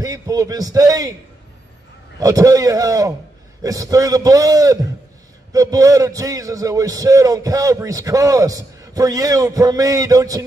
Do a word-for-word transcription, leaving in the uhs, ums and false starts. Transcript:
People of his day. I'll tell you how. It's through the blood. The blood of Jesus that was shed on Calvary's cross for you and for me. Don't you